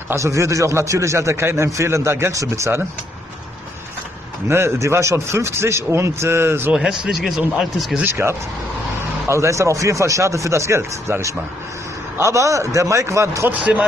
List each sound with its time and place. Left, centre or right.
0.1 s a man's voice: right
4.5 s a man's voice: right
6.7 s speech: centre
8.0 s a man's voice: right
13.5 s speech: centre